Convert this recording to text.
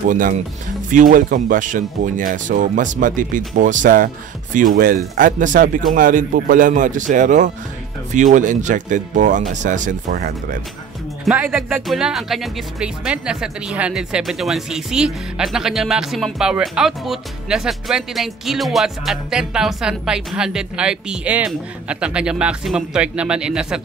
Po ng fuel combustion po niya. So mas matipid po sa fuel. At nasabi ko nga rin po pala, mga chusero, fuel injected po ang Assassin 400. Maidagdag ko lang ang kanyang displacement nasa 371 cc at ang kanyang maximum power output nasa 29 kilowatts at 10,500 RPM. At ang kanyang maximum torque naman ay nasa